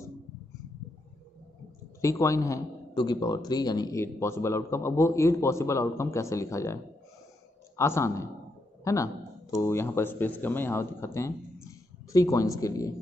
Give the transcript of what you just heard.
3 coin है, 2 की power 3 यानी 8 पॉसिबल आउटकम। अब वो 8 पॉसिबल आउटकम कैसे लिखा जाए, आसान है, है ना। तो यहाँ पर स्पेस कम है, यहाँ दिखाते हैं 3 कॉइन्स के लिए।